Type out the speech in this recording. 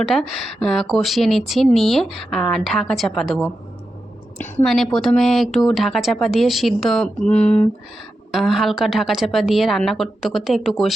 কষিয়ে নিচ্ছি, নিয়ে আর ঢাকা চাপা দেবো। মানে প্রথমে একটু ঢাকা চাপা দিয়ে সিদ্ধ, হালকা ঢাকা চাপা দিয়ে রান্না করতে করতে একটু।